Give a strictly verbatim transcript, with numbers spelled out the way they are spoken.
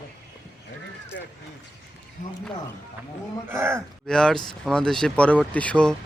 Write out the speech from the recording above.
Viewers, আমাদের সে পরবর্তী show.